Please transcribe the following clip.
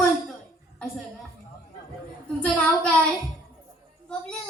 बोलतोय. असं का? तुमचं नाव काय? बबले.